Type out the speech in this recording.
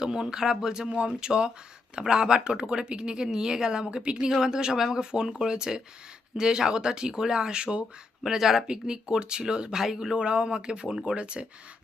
তো মন খারাপ, বলছে মম চ। তারপরে আবার টোটো করে পিকনিকে নিয়ে গেলাম ওকে। পিকনিকের ওখান থেকে সবাই আমাকে ফোন করেছে যে স্বাগতা ঠিক হলে আসো, মানে যারা পিকনিক করছিল ভাইগুলো ওরাও আমাকে ফোন করেছে।